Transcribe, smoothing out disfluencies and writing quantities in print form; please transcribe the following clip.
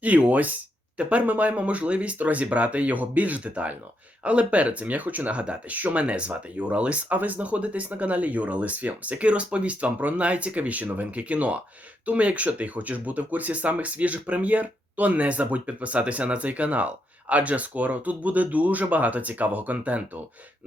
І ось тепер ми маємо можливість розібрати його більш детально. Але перед цим я хочу нагадати, що мене звати Юра Лис, а ви знаходитесь на каналі Юра Лис Філмс, який розповість вам про найцікавіші новинки кіно. Тому якщо ти хочеш бути в курсі самих свіжих прем'єр, то не забудь підписатися на цей канал, адже скоро тут буде дуже багато цікавого контенту.